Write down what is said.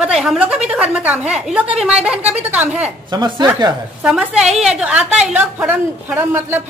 बताइए, हम लोग का भी तो घर में काम है, इन लोग का भी, माई बहन का भी तो काम है। समस्या क्या है? समस्या यही है, जो आता है लोग फॉर्म मतलब।